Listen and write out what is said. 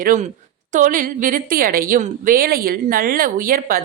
தொழில் விருத்தியடையும். வேலையில் நல்ல உயர்.